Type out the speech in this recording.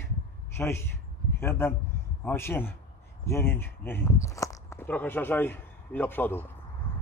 6, 7, 8, 9, 10. Trochę szerzej i do przodu.